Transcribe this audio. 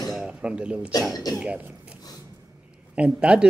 from the little child together. And that